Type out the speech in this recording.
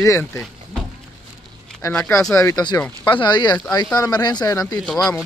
Accidente en la casa de habitación. Pasa ahí, ahí está la emergencia adelantito. Vamos.